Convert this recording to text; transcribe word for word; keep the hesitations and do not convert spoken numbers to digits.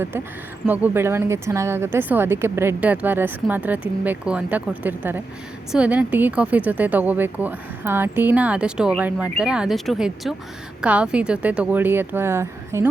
ಮಗು ಬೆಳವಣಿಗೆ ಚೆನ್ನಾಗಾಗುತ್ತೆ. ಸೊ ಅದಕ್ಕೆ ಬ್ರೆಡ್ ಅಥವಾ ರಸ್ಕ್ ಮಾತ್ರ ತಿನ್ನಬೇಕು ಅಂತ ಕೊಡ್ತಿರ್ತಾರೆ. ಸೊ ಇದನ್ನು ಟೀ ಕಾಫಿ ಜೊತೆ ತೊಗೋಬೇಕು. ಟೀನ ಆದಷ್ಟು ಅವಾಯ್ಡ್ ಮಾಡ್ತಾರೆ, ಆದಷ್ಟು ಹೆಚ್ಚು ಕಾಫಿ ಜೊತೆ ತೊಗೊಳ್ಳಿ ಅಥವಾ ಏನು.